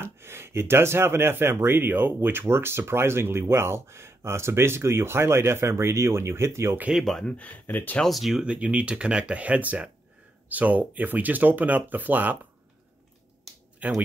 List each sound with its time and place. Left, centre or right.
0.0 s speech: right
6.9 s speech: centre
7.3 s speech: left
8.0 s speech: centre
8.5 s speech: centre
13.8 s speech: centre